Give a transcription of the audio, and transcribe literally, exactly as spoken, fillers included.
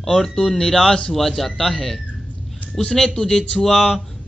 और तू निराश हुआ जाता है। उसने तुझे छुआ।